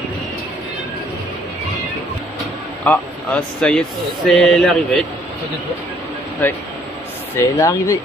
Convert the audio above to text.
Ah, ça y est, c'est l'arrivée. Ouais, c'est l'arrivée.